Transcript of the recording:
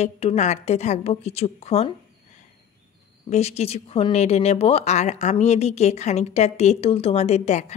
একটু নাড়তে থাকবো কিছুক্ষণ, বেশ কিছুক্ষণ নেড়ে নেব। আর আমি এদিকে খানিকটা তেঁতুল তোমাদের দেখা।